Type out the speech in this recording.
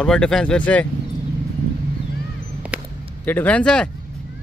Forward defence फिर से, ये डिफेंस है।